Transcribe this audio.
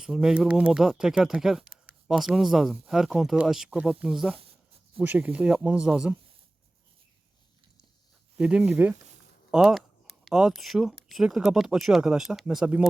Mecbur bu moda teker teker basmanız lazım. Her kontağı açıp kapattığınızda bu şekilde yapmanız lazım. Dediğim gibi A tuşu sürekli kapatıp açıyor arkadaşlar. Mesela bir mod